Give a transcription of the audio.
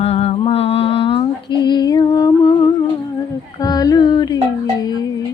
আমাকে আমার কালো রে।